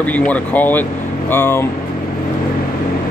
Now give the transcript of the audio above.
You want to call it.